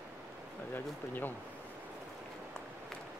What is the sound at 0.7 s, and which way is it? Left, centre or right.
Speech, left.